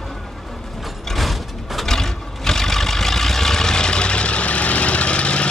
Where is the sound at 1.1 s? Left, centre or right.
Centre.